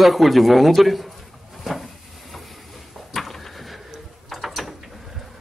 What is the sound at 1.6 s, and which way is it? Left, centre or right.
Vehicle, centre.